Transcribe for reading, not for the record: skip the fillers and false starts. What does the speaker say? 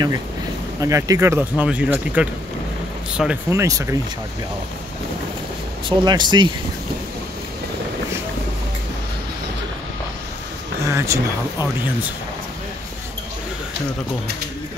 اگے ٹکٹ دسنا پسی، جیڑا ٹکٹ ساڑے فون ہی سکرین شاٹ پیا ہوا۔ So let's see. اے جناب آڈینس، اے تکو۔